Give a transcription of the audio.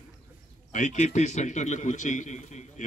IKP సెంటర్లకు వచ్చి.